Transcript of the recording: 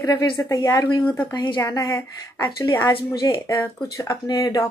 फिर से तैयार हुई हूँ तो कहीं जाना है। एक्चुअली आज मुझे कुछ अपने।